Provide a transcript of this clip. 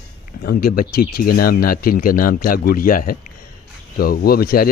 उनके बच्ची अच्छी के नाम, नातिन के नाम क्या गुड़िया है, तो वो बेचारे।